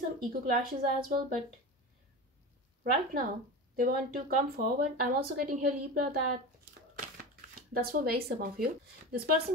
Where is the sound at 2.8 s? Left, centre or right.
Right.